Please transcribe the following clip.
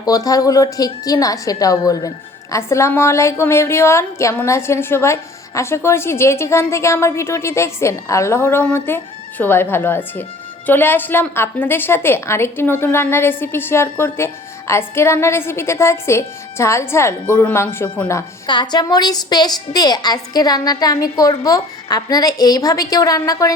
কথাগুলো ঠিক কি না সেটাও বলবেন। আসসালামু আলাইকুম এভরিওয়ান, কেমন আছেন সবাই? আশা করছি যে যেখান থেকে আমার ভিডিওটি দেখছেন আল্লাহর রহমতে সবাই ভালো আছে। চলে আসলাম আপনাদের সাথে আরেকটি নতুন রান্নার রেসিপি শেয়ার করতে। আজকে রান্নার রেসিপিতে থাকছে ঝাল ঝাল গরুর মাংস ভুনা। কাঁচামরিচ পেস্ট দিয়ে আজকে রান্নাটা আমি করব। আপনারা এইভাবে কেউ রান্না করে।